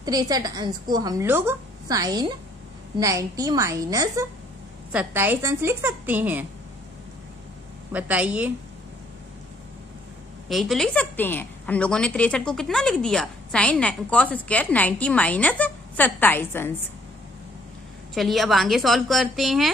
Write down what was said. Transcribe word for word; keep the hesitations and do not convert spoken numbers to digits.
तिरसठ अंश को हम लोग sine ninety minus सत्ताईस अंश लिख सकते हैं, बताइए, यही तो लिख सकते हैं। हम लोगों ने तिरसठ को कितना लिख दिया, sine cos square ninety minus सत्ताईस अंश। चलिए अब आगे सॉल्व करते हैं।